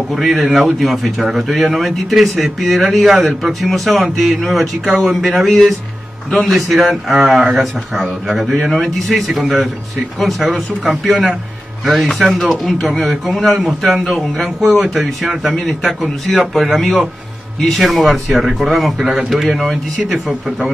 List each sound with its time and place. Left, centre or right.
0.1 s speech: centre
7.2 s speech: centre
7.5 s speech: centre